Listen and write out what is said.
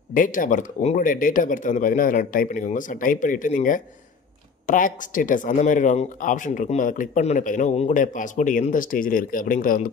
Date of birth, உங்களுடைய date of பர்த்தை வந்து பார்த்தீங்கன்னா அதில் டைப் பண்ணிக்கோங்க. ஸோ டைப் பண்ணிவிட்டு நீங்கள் ட்ராக் ஸ்டேட்டஸ் அந்த மாதிரி ஒரு ஆப்ஷன் இருக்கும். அதை கிளிக் பண்ணோன்னே பார்த்தீங்கன்னா உங்களுடைய பாஸ்போர்ட் எந்த ஸ்டேஜில் இருக்குது அப்படிங்கிறத வந்து.